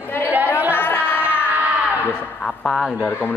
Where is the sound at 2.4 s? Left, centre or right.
Centre.